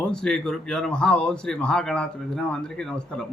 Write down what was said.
ఓం శ్రీ గురుభ్యో నమః. ఓం శ్రీ మహాగణాధిపతి నమః. అందరికీ నమస్కారం.